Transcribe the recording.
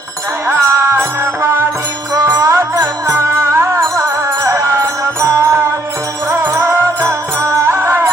दयाल माझी क्रोध. दयाल माझी क्रोध.